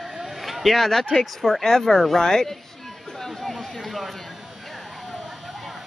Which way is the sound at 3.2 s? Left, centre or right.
Centre.